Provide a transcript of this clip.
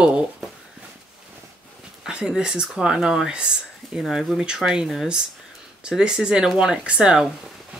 But I think this is quite nice, you know, with my trainers. So this is in a 1XL.